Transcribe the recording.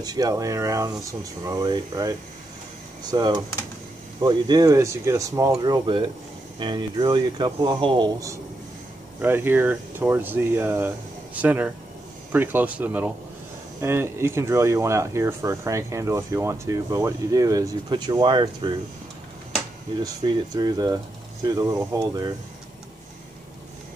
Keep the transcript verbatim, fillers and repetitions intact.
You got laying around. This one's from oh eight, right? So what you do is you get a small drill bit and you drill you a couple of holes right here towards the uh, center, pretty close to the middle. And you can drill you one out here for a crank handle if you want to, but what you do is you put your wire through. You just feed it through the through the little hole there.